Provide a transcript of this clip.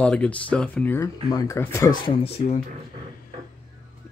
A lot of good stuff in here. Minecraft poster on the ceiling.